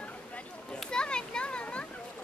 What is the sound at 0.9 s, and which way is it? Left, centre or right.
Children playing, centre.